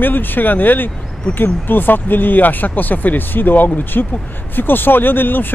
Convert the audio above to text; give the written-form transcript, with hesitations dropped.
Medo de chegar nele, porque pelo fato dele achar que você é oferecida ou algo do tipo, ficou só olhando, ele não chegou.